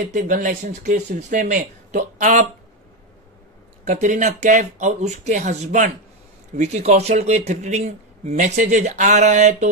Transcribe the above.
थे gun licence के सिलसिले में। तो आप कतरीना कैफ और उसके हस्बैंड विकी कौशल को ये थ्रेटनिंग मैसेजेज आ रहा है। तो।